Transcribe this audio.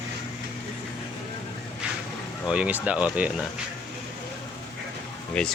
Oh, yung isda, oh, tuyo na. Guys.